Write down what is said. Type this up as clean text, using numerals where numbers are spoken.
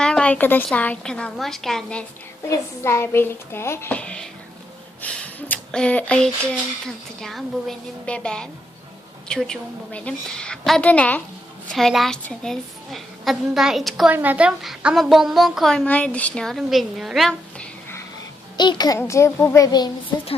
Merhaba arkadaşlar, kanalıma hoş geldiniz. Bugün sizlerle birlikte ayıcığımı tanıtacağım. Bu benim bebeğim. Çocuğum bu benim. Adı ne? Söylerseniz. Adını daha hiç koymadım ama bonbon koymayı düşünüyorum, bilmiyorum. İlk önce bu bebeğimizi